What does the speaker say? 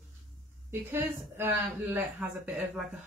Because Lillete has a bit of like a